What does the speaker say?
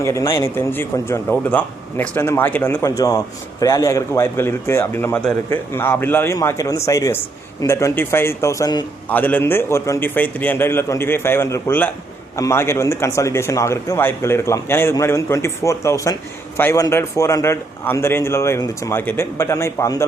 கேட்டிங்கன்னா எனக்கு தெரிஞ்சு கொஞ்சம் டவுட்டு தான். நெக்ஸ்ட் வந்து மார்க்கெட் வந்து கொஞ்சம் ரேலி ஆகிறதுக்கு வாய்ப்புகள் இருக்குது அப்படின்ற மாதிரி தான் இருக்குது. நான் அப்படி இல்லாதையும் மார்க்கெட் வந்து சைட்வேஸ் இந்த 25,000 அதுலேருந்து ஒரு 25,300 இல்லை 25,500க்குள்ளே மார்க்கெட் வந்து கன்சாலிடேஷன் ஆகிறதுக்கு வாய்ப்புகள் இருக்கலாம். ஏன்னா இதுக்கு முன்னாடி வந்து 24,500 400 அந்த ரேஞ்சில் தான் இருந்துச்சு மார்க்கெட்டு. பட் ஆனால் இப்போ அந்த